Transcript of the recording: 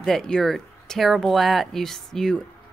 that you're terrible at, you